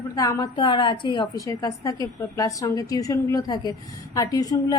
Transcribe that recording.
আমার তো আর আছেই, অফিসের কাজ থাকে, প্লাস সঙ্গে টিউশনগুলো থাকে। আর টিউশনগুলো।